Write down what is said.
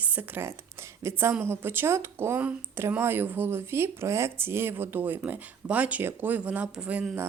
Секрет. Від самого початку тримаю в голові проект цієї водойми, бачу, якою вона повинна.